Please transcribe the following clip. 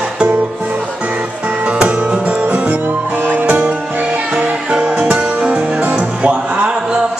Well, I'd love